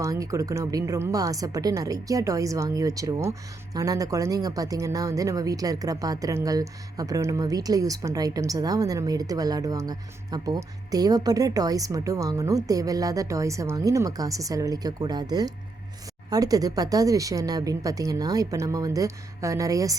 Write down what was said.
வாங்கி கொடுக்கணும் அப்படின்னு ரொம்ப ஆசைப்பட்டு நிறையா டாய்ஸ் வாங்கி வச்சுருவோம். ஆனால் அந்த குழந்தைங்க பார்த்திங்கன்னா வந்து நம்ம வீட்டில் இருக்கிற பாத்திரங்கள், அப்புறம் நம்ம வீட்டில் யூஸ் பண்ணுற ஐட்டம்ஸை தான் வந்து நம்ம எடுத்து விளாடுவாங்க. அப்போது தேவைப்படுற டாய்ஸ் மட்டும் வாங்கணும், தேவையில்லாத டாய்ஸை வாங்கி நம்ம காசு செலவழிக்கக்கூடாது. அடுத்தது 10வது விஷயம் என்ன அப்படின்னு பார்த்தீங்கன்னா, இப்போ நம்ம வந்து நிறைய